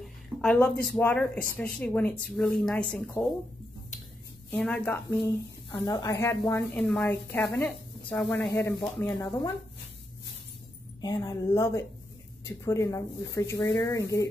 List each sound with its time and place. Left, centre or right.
0.0 s a sound: centre
0.9 s a woman's voice: centre
4.5 s a woman's voice: centre
11.0 s a woman's voice: centre